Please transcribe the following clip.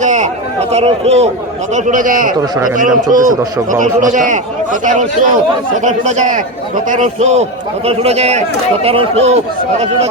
1700, 1700 টাকা। 1700 টাকা নিলাম চলতেছে দর্শক, বাউশ মাছটা। 1700, 1700 টাকা, 1700, 1700 টাকা, 1700, 1700 টাকা।